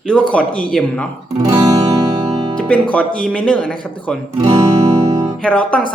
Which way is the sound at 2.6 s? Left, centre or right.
Centre.